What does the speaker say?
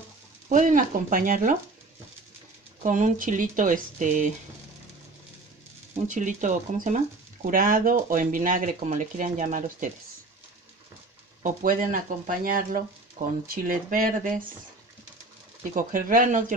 Pueden acompañarlo con un chilito, un chilito, ¿cómo se llama? Curado o en vinagre, como le quieran llamar ustedes. O pueden acompañarlo con chiles verdes, digo serranos. Yo